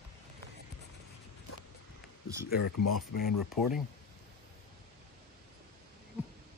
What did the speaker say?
This is Eric Mothman reporting.